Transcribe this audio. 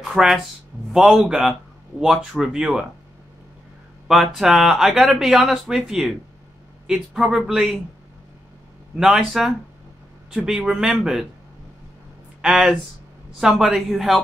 Crass, vulgar watch reviewer. But I gotta be honest with you, it's probably nicer to be remembered as somebody who helped.